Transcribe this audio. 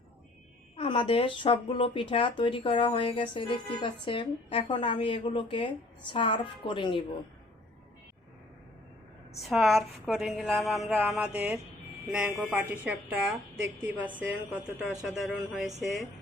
আমাদের সবগুলো পিঠা তৈরি করা হয়ে গেছে, দেখতে পাচ্ছেন। এখন আমি এগুলোকে সার্ভ করে নিব। সার্ভ করে নিলাম আমরা আমাদের ম্যাঙ্গো পাটিসাপটা। দেখতেই পাচ্ছেন কতটা অসাধারণ হয়েছে।